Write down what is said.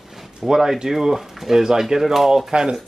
What I do is I get it all kind of